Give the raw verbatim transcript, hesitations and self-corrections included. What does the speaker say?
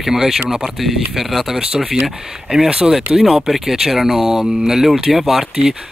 Perché magari c'era una parte di ferrata verso la fine, e mi era stato detto di no perché c'erano nelle ultime parti.